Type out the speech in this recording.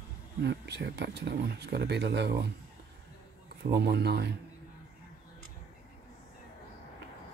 Nope, so back to that one. It's got to be the lower one for 119.